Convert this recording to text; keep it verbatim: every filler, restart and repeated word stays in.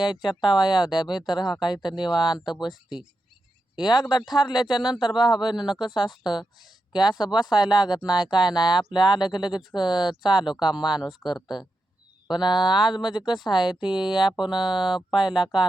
यायच्या तवा याव द्या, मी तर हा काही तर निवांत बसती. एकदा ठरल्याच्या नंतर भावा बहिणीनं कसं असतं की असं बसायला लागत नाही, काय नाही, आपलं आलं की लगेच चालू काम माणूस करतं. पण आज म्हणजे कसं आहे ते आपण पहिला का.